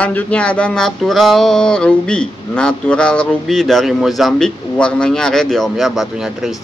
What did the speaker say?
Selanjutnya ada Natural Ruby. Natural Ruby dari Mozambik, warnanya red ya Om ya, batunya kristal.